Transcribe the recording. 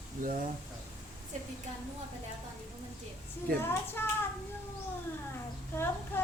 เหรอ เสพติดการนวดไปแล้วตอนนี้เพราะมันเจ็บ เสือชอบนวดเคิมเค